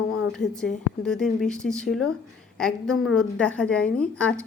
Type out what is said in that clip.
উঠেছে। দুদিন বৃষ্টি ছিল, একদম রোদ দেখা যায়নি। আজ।